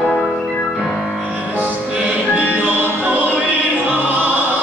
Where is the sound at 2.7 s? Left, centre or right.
Right.